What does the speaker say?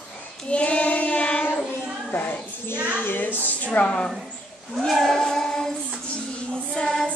Yeah, but he is strong. Yes, Jesus.